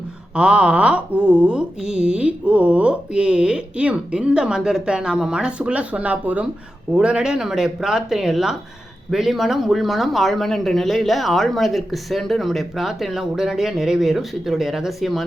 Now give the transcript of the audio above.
ஆ உ இ ஓ ஏ இம். இந்த மந்திரத்தை நாம் மனசுக்குள்ளே சொன்னால் போதும், உடனடியாக நம்முடைய பிரார்த்தனை எல்லாம் வெளிமனம், உள்மனம், ஆழ்மனம் என்ற நிலையில் ஆழ்மனதிற்கு சென்று நம்முடைய பிரார்த்தனை எல்லாம் உடனடியாக நிறைவேறும். சித்தருடைய ரகசியமான.